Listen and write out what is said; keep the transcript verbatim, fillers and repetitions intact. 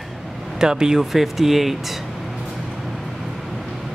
W fifty-eight.